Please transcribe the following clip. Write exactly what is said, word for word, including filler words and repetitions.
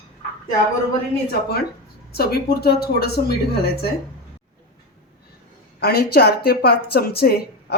त्याबरोबरीनेच आपण चवीपुरतं थोडंसं मीठ घालायचं आहे आणि चार ते पाच चमचे.